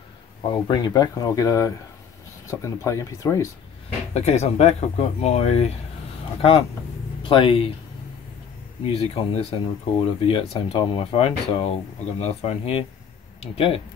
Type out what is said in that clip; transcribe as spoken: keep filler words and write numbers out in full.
I'll bring you back and I'll get a something to play M P threes. Okay, so I'm back. I've got my... I can't play music on this and record a video at the same time on my phone, so I've got another phone here. Okay.